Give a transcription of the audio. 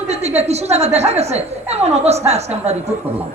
থেকে কিছু জায়গা দেখা গেছে, এমন অবস্থায় আজকে আমরা রিপোর্ট করলাম।